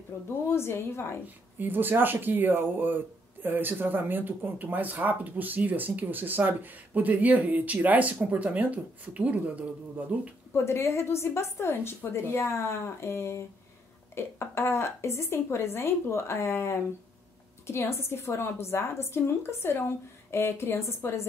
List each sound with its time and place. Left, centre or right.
0.1 s a woman's voice: left
1.2 s speech: right
10.5 s a woman's voice: left